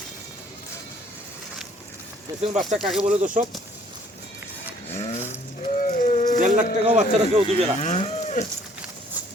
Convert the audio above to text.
দেখছেন বাচ্চা কাকে বলে দর্শক? 1.5 লাখ টাকাও বাচ্চাটা কেউ দিবে না।